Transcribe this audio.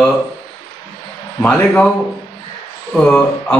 Malegaon.